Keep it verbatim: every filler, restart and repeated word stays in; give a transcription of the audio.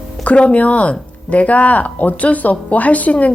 그러면 내가 어쩔 수 없고 할 수 있는